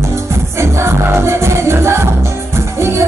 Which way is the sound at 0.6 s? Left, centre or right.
Right.